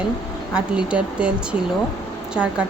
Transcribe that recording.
8 litre তেল ছিল, 4 carton.